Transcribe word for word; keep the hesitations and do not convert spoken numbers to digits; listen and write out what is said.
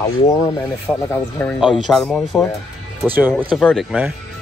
I wore them and it felt like I was wearing. Oh, you tried them on before? Yeah. What's your What's the verdict, man?